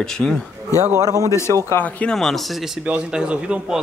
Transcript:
Certinho. E agora vamos descer o carro aqui, né, mano? Esse belzinho tá resolvido, vamos pôr.